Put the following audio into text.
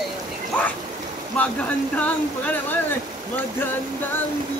Magandang.